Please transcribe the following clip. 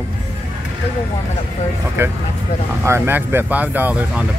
They will warm it up first. Okay. Max bet on All right, max bet $5 on the